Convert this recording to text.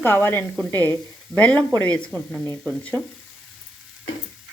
కావాలి అనుకుంటే బెల్లం పొడి వేసుకుంటున్నాను నేను కొంచెం.